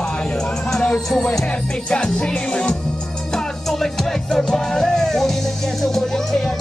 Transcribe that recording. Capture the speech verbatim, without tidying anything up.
하늘 추의 햇빛같이. Flex, flex our body. 우리는 계속 올려해야.